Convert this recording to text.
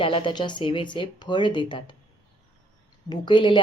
त्याला त्याच्या सेवेचे फळ देतात. भुकेलेल्या.